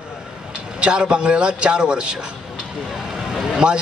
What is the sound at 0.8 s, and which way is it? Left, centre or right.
A man's voice, right.